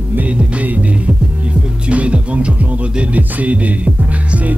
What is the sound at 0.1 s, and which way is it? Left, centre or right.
Music, right.